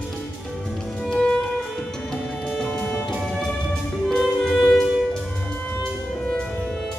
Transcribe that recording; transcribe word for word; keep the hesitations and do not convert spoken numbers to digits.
(no speech)